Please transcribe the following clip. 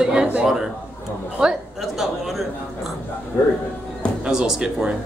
Water. What? That's not water. Very good. That was a little skit for you.